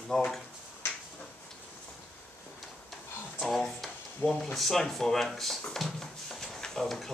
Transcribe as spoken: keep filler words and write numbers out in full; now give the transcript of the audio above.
Log of one plus sine four x over